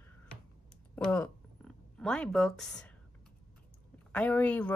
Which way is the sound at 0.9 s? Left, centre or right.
Centre.